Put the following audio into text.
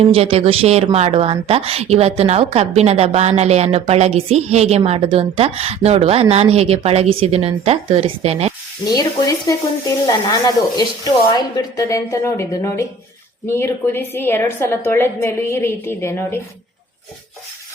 ನಿಮ್ಮ ಜೊತೆಗೂ ಶೇರ್ ಮಾಡುವ ಅಂತ. ಇವತ್ತು ನಾವು ಕಬ್ಬಿಣದ ಬಾಣಲೆಯನ್ನು ಪಳಗಿಸಿ ಹೇಗೆ ಮಾಡುದು ಅಂತ ನೋಡುವ. ನಾನು ಹೇಗೆ ಪಳಗಿಸಿದನು ಅಂತ ತೋರಿಸ್ತೇನೆ. ನೀರು ಕುದಿಸ್ಬೇಕು ಅಂತಿಲ್ಲ, ನಾನದು ಎಷ್ಟು ಆಯಿಲ್ ಬಿಡ್ತದೆ ಅಂತ ನೋಡಿದ್ದು. ನೋಡಿ, ನೀರು ಕುದಿಸಿ ಎರಡು ಸಲ ತೊಳೆದ ಮೇಲೂ ಈ ರೀತಿ ಇದೆ ನೋಡಿ.